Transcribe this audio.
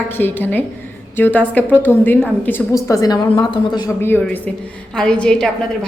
রাখি এখানে, যেহেতু আজকে প্রথম দিন আমি কিছু বুঝতেছি না, আমার মাথা মতো সব ইয়ে হয়েছে। আর এই যে এটা আপনাদের।